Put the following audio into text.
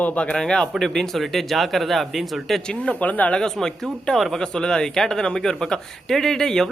பாக்குறாங்க அப்படி இப்படின்னு சொல்லிட்டு ஜாக்கிரதை அப்படின்னு சொல்லிட்டு சின்ன குழந்தை அழகா சும்மா கியூட்டா ஒரு பக்கம் சொல்லுது. அது கேட்டது நமக்கு ஒரு பக்கம் டே டே டே.